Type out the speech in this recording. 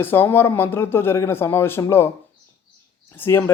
సోమవారం మంత్రులతో జరిగిన సమావేశంలో సీఎం.